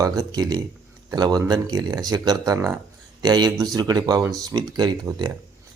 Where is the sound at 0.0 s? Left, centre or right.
Centre.